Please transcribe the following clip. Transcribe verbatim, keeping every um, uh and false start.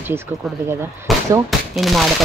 చేసుకోకూడదు కదా. సో నేను మా ఆడపడుచు.